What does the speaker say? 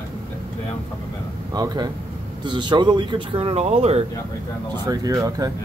Down from emitter. Okay. Does it show the leakage current at all, or? Yeah, right there on the line. Just right here, okay.